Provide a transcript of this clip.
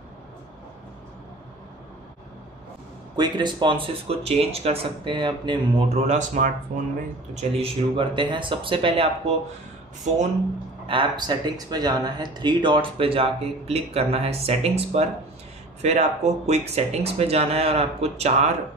Quick responses को change कर सकते हैं अपने मोटोरोला स्मार्टफोन में। तो चलिए शुरू करते हैं। सबसे पहले आपको phone app settings में जाना है, 3 डॉट्स पे जाके क्लिक करना है सेटिंग्स पर। फिर आपको क्विक सेटिंग्स पे जाना है और आपको 4